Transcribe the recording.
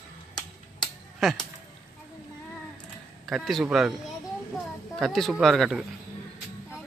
கத்தி சூப்பராக இருக்குது. கத்தி சூப்பராக இருக்காட்டுக்கு.